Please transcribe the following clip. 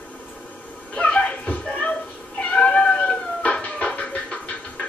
Cake.